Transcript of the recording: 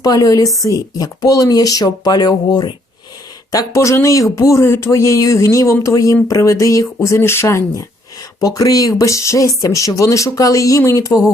Спалює ліси, як полум'я, що обпалює гори. Так пожени їх бурею Твоєю і гнівом Твоїм приведи їх у замішання. Покрий їх безчестям, щоб вони шукали імені Твого.